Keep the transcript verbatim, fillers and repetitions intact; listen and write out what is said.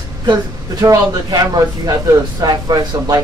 Because to turn on the cameras, you have to sacrifice some light.